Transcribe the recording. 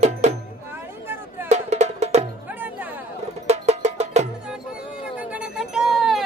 ಕಾಳಿಂಗ ರುದ್ರ. ಕಂಕಣ ಕಟ್ಟೆ.